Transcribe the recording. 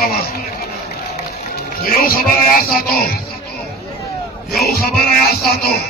یو خبره یاد ساتو، یو خبره یاد ساتو.